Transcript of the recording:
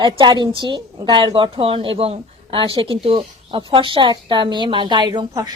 4 ইঞ্চি গায়ের গঠন এবং সে কিন্তু ফর্সা একটা মেয়ে, গায়ের রং ফর্সা।